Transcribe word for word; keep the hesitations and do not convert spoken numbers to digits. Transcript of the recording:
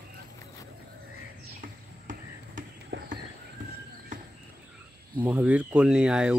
Mahavir colony आए।